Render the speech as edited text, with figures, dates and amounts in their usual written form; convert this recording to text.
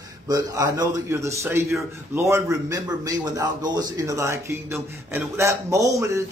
But I know that you're the Savior. Lord, remember me when thou goest into thy kingdom. And at that moment in